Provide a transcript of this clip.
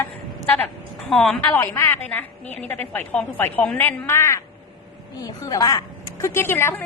จะแบบหอมอร่อยมากเลยนะ นี่อันนี้จะเป็นฝอยทองคือฝอยทองแน่นมาก นี่คือแบบว่า คือกินอิ่มแล้ว